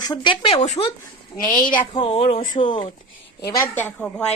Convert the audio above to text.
ওষুধ দেখবে, ওষুধ, এই দেখো ওর ওষুধ। এবার দেখো ভয়।